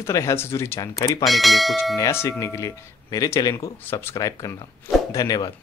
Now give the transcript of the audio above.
इसी तरह हेल्थ से जुड़ी जानकारी पाने के लिए, कुछ नया सीखने के लिए मेरे चैनल को सब्सक्राइब करना। धन्यवाद।